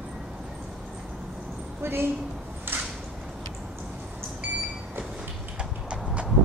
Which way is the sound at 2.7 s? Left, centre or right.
Right.